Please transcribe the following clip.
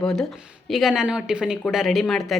ಈಗ ನಾನು ಟಿಫನಿಗೆ ಕೂಡ ರೆಡಿ ಮಾಡ್ತಾ.